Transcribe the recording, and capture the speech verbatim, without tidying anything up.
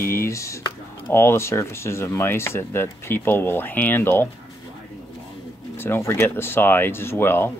All the surfaces of mice that, that people will handle. So don't forget the sides as well.